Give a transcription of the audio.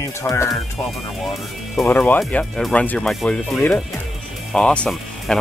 Entire 1200 watt. 1200 watt, yeah. It runs your microwave if you need it. Awesome. And